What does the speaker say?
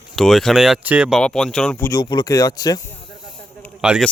তো এখানে যাচ্ছে বাবা পঞ্চানন পুজো উপলক্ষে যাচ্ছে আজকে।